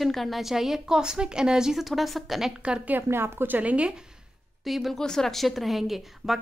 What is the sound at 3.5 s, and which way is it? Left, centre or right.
Speech, right.